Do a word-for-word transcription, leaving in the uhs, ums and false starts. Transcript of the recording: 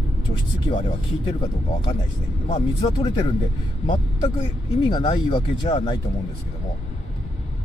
除湿機はあれは効いてるかどうかわかんないですね。まあ水は取れてるんで、全く意味がないわけじゃないと思うんですけども。